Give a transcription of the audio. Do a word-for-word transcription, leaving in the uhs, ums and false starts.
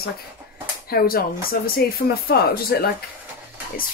Like held on. So obviously from afar it just looked like it's.